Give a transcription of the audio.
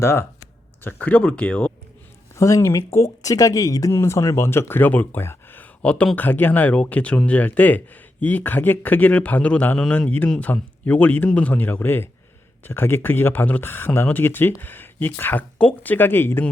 자, 그려볼게요. 선생님이 꼭지각의 이등분선을 먼저 그려볼 거야. 어떤 각이 하나 이렇게 존재할 때 이 각의 크기를 반으로 나누는 이등선, 요걸 이등분선이라고 그래. 자, 각의 크기가 반으로 탁 나눠지겠지? 이 각 꼭지각의 이등분.